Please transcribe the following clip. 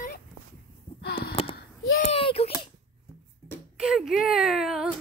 Yay, Cookie! Good girl.